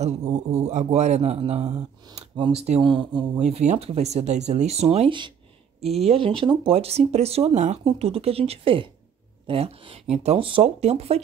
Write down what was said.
Agora vamos ter um evento que vai ser das eleições e a gente não pode se impressionar com tudo que a gente vê, né? Então, só o tempo vai